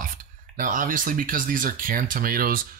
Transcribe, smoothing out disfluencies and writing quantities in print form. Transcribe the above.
Now, obviously, because these are canned tomatoes,